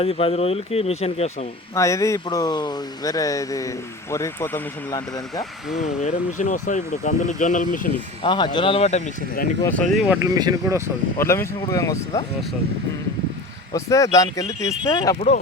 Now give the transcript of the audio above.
10 రోజులకి మిషన్కి వేస్తాము. ఇది ఇప్పుడు వేరే ఇది వరి కోత మిషన్ లాంటి దానికా? వేరే మిషన్ వస్తుంది ఇప్పుడు, కందులు జొన్నల మిషన్. ఆహా, జొన్నలు పట్టే మిషన్. దానికి వస్తుంది, వడ్ల మిషన్ కూడా వస్తుంది. వడ్ల మిషన్ కూడా వస్తుందా? వస్తుంది. వస్తే దానికి వెళ్ళి తీస్తే అప్పుడు.